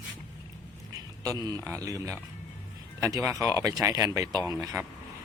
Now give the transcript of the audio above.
ต้นลืมแล้ว อันที่ว่าเขาเอาไปใช้แทนใบตองนะครับ